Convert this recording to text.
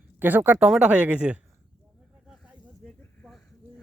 কেশব কার tomato হয়ে গেছে।